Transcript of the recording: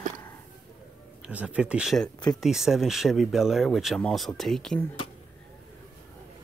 There's a 57 Chevy Bel Air, which I'm also taking.